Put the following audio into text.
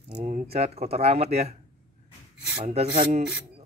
Muncrat kotor amat ya. Pantesan.